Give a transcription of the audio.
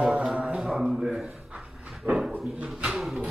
회사 왔는데.